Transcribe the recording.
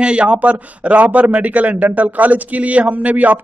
हैं यहाँ पर Rahbar medical and dental college के लिए हमने भी आपको।